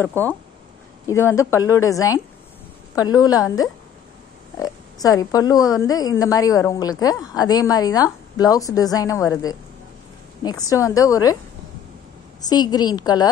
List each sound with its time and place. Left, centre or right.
1.0 s speech: centre
4.6 s speech: centre
10.4 s speech: centre
12.4 s speech: centre